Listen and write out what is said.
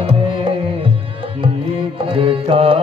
की।